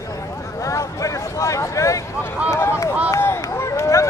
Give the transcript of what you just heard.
Way to slide, Jake.